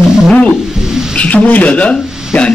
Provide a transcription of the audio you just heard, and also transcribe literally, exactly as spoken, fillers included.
Bu tutumuyla da yani.